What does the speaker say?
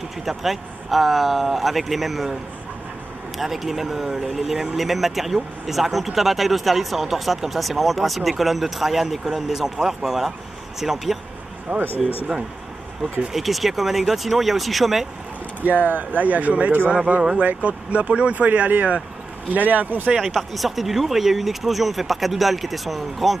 Tout de suite après, avec les mêmes matériaux. Et ça raconte toute la bataille d'Austerlitz en torsade comme ça. C'est vraiment le principe des colonnes de Trajan, des colonnes des empereurs, quoi. Voilà. C'est l'Empire. Ah ouais, c'est dingue. Ok. Et qu'est-ce qu'il y a comme anecdote? Sinon, il y a aussi Chaumet. Là, il y a Chaumet, tu Le magasin vois. là-bas, ouais. Ouais, quand Napoléon, une fois, il allait à un concert, il sortait du Louvre et il y a eu une explosion faite par Cadoudal, qui était son grand